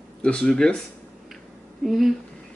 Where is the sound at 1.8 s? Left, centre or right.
Centre.